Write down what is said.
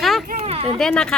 คะตื่นเต้นนะคะ